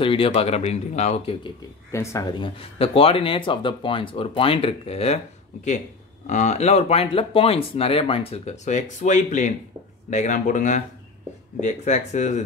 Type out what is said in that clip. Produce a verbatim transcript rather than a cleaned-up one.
Video பார்க்குறேன் அப்படின்றீங்களா? Okay okay okay tension ஆகாதீங்க. The coordinates of the points, ஒரு பாயிண்ட் இருக்குது, ஓகே, இல்லை ஒரு பாயிண்ட்டில் பாயிண்ட்ஸ், நிறைய பாயிண்ட்ஸ் இருக்குது. So X Y plane diagram போடுங்க. இது எக்ஸ் ஆக்சிஸ்.